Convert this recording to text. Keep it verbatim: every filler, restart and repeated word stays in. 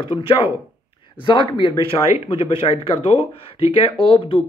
तुम चाहो। Sag mir Bescheid, मुझे Bescheid कर दो, ठीक है। Ob du।